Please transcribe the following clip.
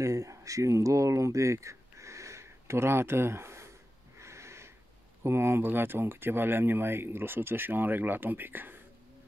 Și în gol un pic, turată. Cum am băgat-o în câteva lemne mai grosuță și am reglat un pic.